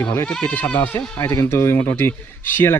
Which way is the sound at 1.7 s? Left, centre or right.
Left.